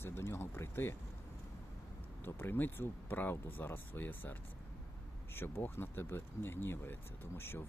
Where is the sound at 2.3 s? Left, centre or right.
Left.